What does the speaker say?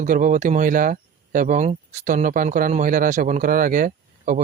গর্ভবতী মহিলা এবং স্তন্যপান করান মহিলারা সেবন করার আগে।